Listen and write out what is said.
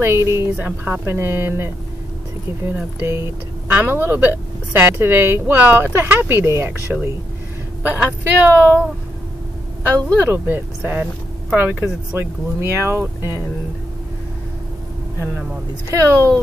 Ladies, I'm popping in to give you an update. I'm a little bit sad today. Well, it's a happy day actually, but I feel a little bit sad, probably because it's like gloomy out and I'm on these pills.